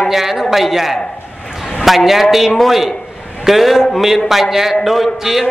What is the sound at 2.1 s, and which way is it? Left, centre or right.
A man's voice, centre.